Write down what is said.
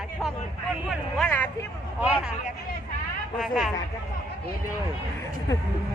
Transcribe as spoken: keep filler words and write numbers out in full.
ช่อง หัวหน้าทีม อ๋อค่ะ ค่ะค่ะ เลย.